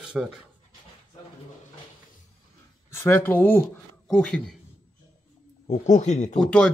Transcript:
Svetlo. Svetlo u kuhinji. U kuhinji tu? U toj.